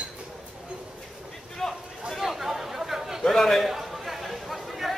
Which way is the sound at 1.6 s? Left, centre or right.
Centre.